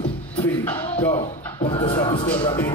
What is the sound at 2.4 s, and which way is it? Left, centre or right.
Speech, centre.